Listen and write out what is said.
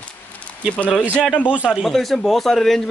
ये 15, इसमें आइटम बहुत सारी है, मतलब इसमें बहुत सारे रेंज।